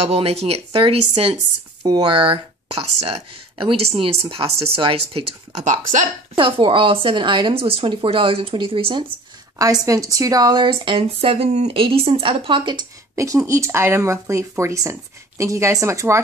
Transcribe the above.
Making it 30 cents for pasta. And we just needed some pasta, so I just picked a box up. So for all 7 items was $24.23. I spent $2.80 out of pocket, making each item roughly 40 cents. Thank you guys so much for watching.